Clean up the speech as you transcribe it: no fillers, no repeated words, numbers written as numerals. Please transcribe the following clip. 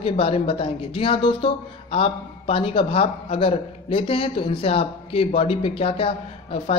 के बारे में बताएंगे। जी हाँ दोस्तों, आप पानी का भाप अगर लेते हैं तो इनसे आपके बॉडी पे क्या क्या फ़ायदा।